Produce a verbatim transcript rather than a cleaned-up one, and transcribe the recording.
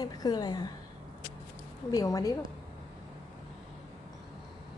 คืออะไรคะ บีบออกมาดิลูก